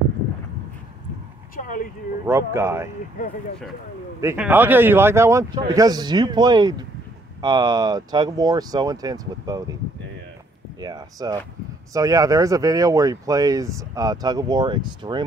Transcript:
Charlie here. Rope guy. Sure. Okay, you like that one? Because you played Tug of War so intense with Bodie. Yeah. Yeah. So yeah, there is a video where he plays Tug of War extremely.